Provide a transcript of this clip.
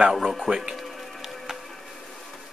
Out real quick.